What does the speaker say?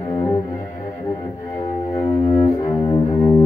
(no speech)